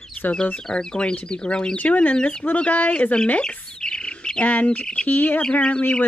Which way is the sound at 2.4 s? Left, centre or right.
Left.